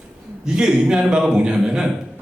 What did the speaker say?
이게 의미하는 바가 뭐냐면은.